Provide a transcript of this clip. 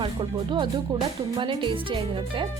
ಮಾಡ್ಕೊಳ್ಬೋದು. ಅದು ಕೂಡ ತುಂಬಾ ಟೇಸ್ಟಿಯಾಗಿರುತ್ತೆ.